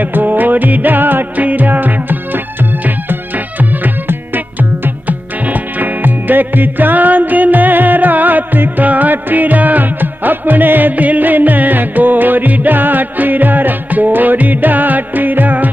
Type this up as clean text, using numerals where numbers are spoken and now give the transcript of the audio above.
गोरी डाटिरा। देख चांद ने रात काटिरा, अपने दिल ने गोरी डाटिरा, गोरी डाटिरा।